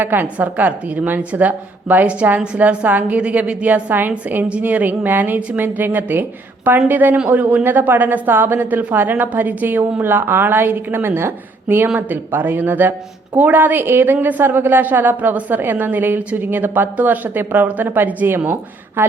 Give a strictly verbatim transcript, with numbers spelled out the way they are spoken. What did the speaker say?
ാക്കാൻ സർക്കാർ തീരുമാനിച്ചത്. Vice chancellor സാങ്കേതിക വിദ്യ, science, engineering, management രംഗത്തെ പണ്ഡിതനും ഒരു ഉന്നത പഠന സ്ഥാപനത്തിൽ ഭരണപരിചയവുമുള്ള ആളായിരിക്കണമെന്ന് നിയമത്തിൽ പറയുന്നത്. കൂടാതെ ഏതെങ്കിലും സർവകലാശാല പ്രൊഫസർ എന്ന നിലയിൽ ചുരുങ്ങിയത് പത്ത് വർഷത്തെ പ്രവർത്തന പരിചയമോ.